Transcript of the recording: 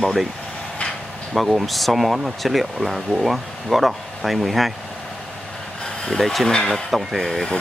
Bảo Đỉnh, bao gồm 6 món và chất liệu là gỗ gõ đỏ tay 12. Thì đây trên này là tổng thể của.